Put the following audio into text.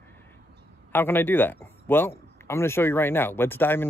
How can I do that? Well, I'm gonna show you right now. Let's dive in.